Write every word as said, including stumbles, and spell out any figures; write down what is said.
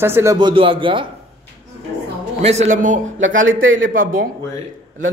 Ça, c'est le Bodoaga. Mais c'est la, la qualité, il n'est pas bon. Oui. La